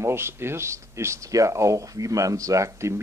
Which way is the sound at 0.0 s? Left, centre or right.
Right.